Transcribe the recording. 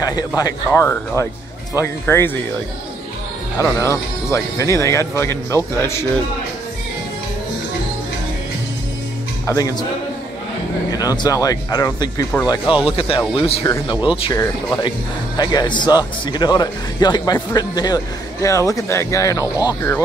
Got hit by a car. Like, it's fucking crazy. Like, I don't know. It was like, if anything, I'd fucking milk that shit. I think it's, you know, it's not like, I don't think people are like, oh, look at that loser in the wheelchair. Like, that guy sucks. You know what I, like my friend Dale, yeah, look at that guy in a walker.